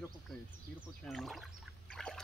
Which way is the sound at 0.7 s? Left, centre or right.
Centre.